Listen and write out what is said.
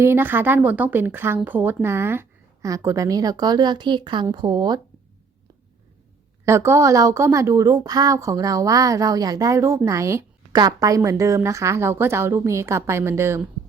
ทีนี้นะคะ ด้านบนต้องเป็นคลังโพสต์นะกดแบบนี้แล้วก็เลือกที่คลังโพสต์ แล้วก็เราก็มาดูรูปภาพของเราว่าเราอยากได้รูปไหนกลับไปเหมือนเดิมนะคะ เราก็จะเอารูปนี้กลับไปเหมือนเดิม